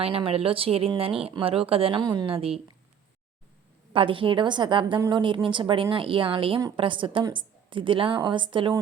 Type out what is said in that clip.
ఆయన మెడలో చేరిందని మరో కథనం ఉన్నది. 17వ శతాబ్దంలో నిర్మించబడిన ఈ ఆలయం ప్రస్తుతం శిథిలావస్థలో.